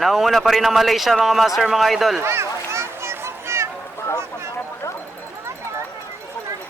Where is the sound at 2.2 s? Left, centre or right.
Right.